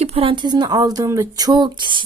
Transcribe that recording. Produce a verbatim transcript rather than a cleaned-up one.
Parantezine aldığımda çoğu kişi.